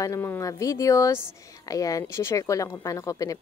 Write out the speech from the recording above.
Ng mga videos. Ayan, i-share ko lang kung paano ko.